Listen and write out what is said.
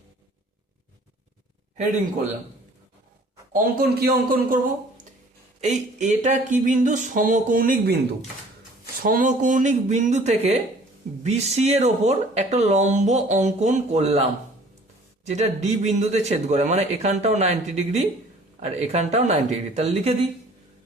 Heading করলাম। অঙ্কন কি অঙ্কন করব? এই এটা কি বিন্দু? সমকৌণিক বিন্দু। সমকৌণিক বিন্দু থেকে বিসি এর ওপর একটা লম্ব অঙ্কন করলাম, যেটা ডি বিন্দুতে ছেদ করে, মানে এখানটাও 90 ডিগ্রি আর এখানটাও 90 ডিগ্রি। তাহলে লিখে দিই।